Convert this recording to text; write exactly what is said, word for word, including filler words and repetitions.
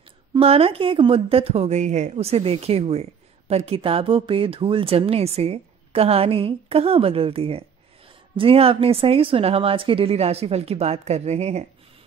माना कि एक मुद्दत हो गई है उसे देखे हुए, पर किताबों पे धूल जमने से कहानी कहाँ बदलती है। जी हाँ, आपने सही सुना, हम आज के डेली राशिफल की बात कर रहे हैं।